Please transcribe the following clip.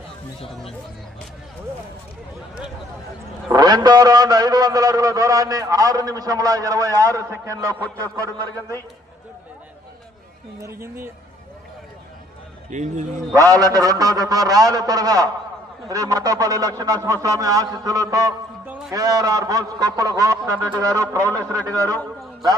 రెండో రౌండ్ 500 అడుగుల దూరాన్ని 6 నిమిషముల 26 సెకండ్లో పూర్తి చేసుకోవడం జరిగింది. రావాలంటే రెండో జత రావాలి త్వరగా. శ్రీ మట్టపల్లి లక్ష్మీనరసింహస్వామి ఆశీస్సులతో కేఆర్ఆర్ బుల్స్ కొప్పుల గోవర్ధన్ రెడ్డి గారు, ప్రవలేష్ రెడ్డి గారు.